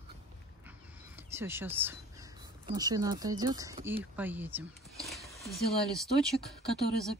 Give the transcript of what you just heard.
Все, сейчас машина отойдет и поедем. Взяла листочек, который